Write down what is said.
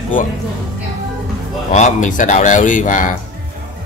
Cuộn. Đó, mình sẽ đảo đều đi và.